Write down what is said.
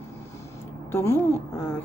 Тому